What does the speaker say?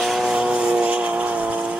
(no speech)